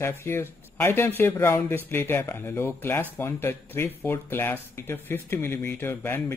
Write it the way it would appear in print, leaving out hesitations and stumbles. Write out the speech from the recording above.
Sapphire. Item shape round display type analog, class 1 touch 3 4 class meter 50 mm band.